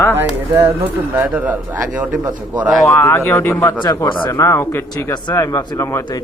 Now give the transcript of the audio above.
ভাই এটা নতুন না, এটা আগেও ডিম বাচ্চা করা। ও, আগেও ডিম বাচ্চা করছে না? ওকে ঠিক আছে, আমি ভাবছিলাম হয়তো।